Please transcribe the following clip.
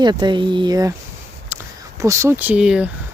І по суті.